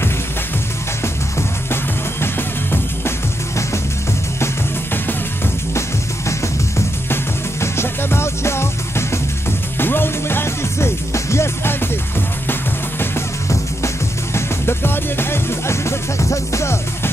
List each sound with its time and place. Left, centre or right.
7.6 s music: left
13.5 s music: left